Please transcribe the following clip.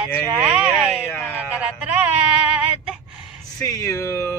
That's right, mga karatrat. See you!